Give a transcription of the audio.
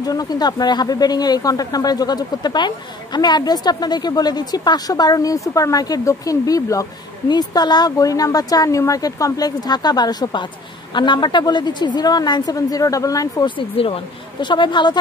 জন্য কিন্তু আপনারা হাবিব বেডিং এর এই কন্ট্যাক্ট নাম্বারে যোগাযোগ করতে পারেন। আমি অ্যাড্রেসটা আপনাদেরকে বলে দিচ্ছি, 512 new super market, দক্ষিণ বি ব্লক, নিচতলা, গলি number 4, new market complex, Dhaka 1205। আর নাম্বারটা বলে দিচ্ছি 01970994601। তো সবাই ভালো।